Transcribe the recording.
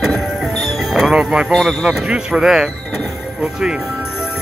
I don't know if my phone has enough juice for that. We'll see.